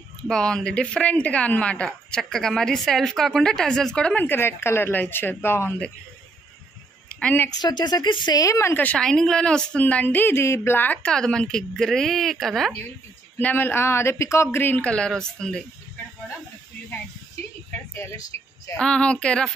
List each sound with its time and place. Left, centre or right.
0.3 s a woman's voice: centre; by 5.8 s left
7.6 s speech: left
8.4 s speech: left
8.9 s a woman's voice: centre; by 11.0 s left
11.0 s speech: centre
13.4 s speech: left
14.6 s speech: left
14.9 s a woman's voice: centre
18.3 s a woman's voice: left
18.8 s a woman's voice: centre